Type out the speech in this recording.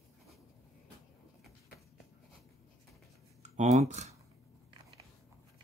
Entre.